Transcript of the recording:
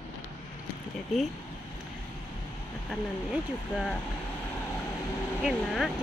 Jadi makanannya juga enak.